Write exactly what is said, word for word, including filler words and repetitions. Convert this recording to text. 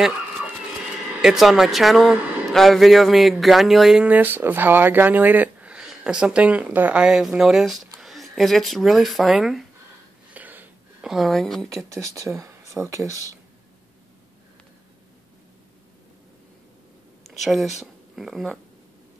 It's on my channel. I have a video of me granulating this, of how I granulate it. And something that I've noticed is it's really fine. Hold on, I need to get this to focus. Try this. I'm not.